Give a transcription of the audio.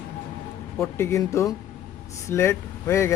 পোর্টটি কিন্তু সিলেক্ট হয়ে গেছে।